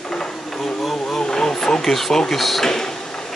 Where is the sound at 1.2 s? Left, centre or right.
Left.